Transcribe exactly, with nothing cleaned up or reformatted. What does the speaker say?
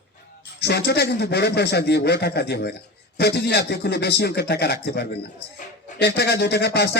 সঞ্চয়টা কিন্তু বড় পয়সা দিয়ে, বড় টাকা দিয়ে হয় না। প্রতিদিন আপনি কোনো বেশি অঙ্কের টাকা রাখতে পারবেন না। এক টাকা, দু টাকা, পাঁচ টাকা।